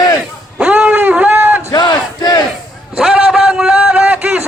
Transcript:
We want justice. সারা বাংলার একই।